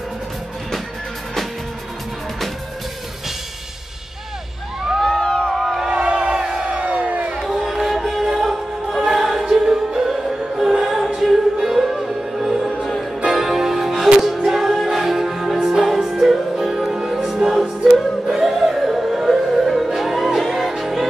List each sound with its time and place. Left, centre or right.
5.0 s a sound: left
5.5 s crowd: centre
6.0 s crowd: right
7.3 s music: centre
18.2 s music: centre